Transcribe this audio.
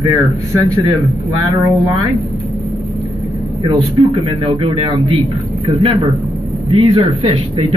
Their sensitive lateral line, it'll spook them and they'll go down deep. Because remember, these are fish. They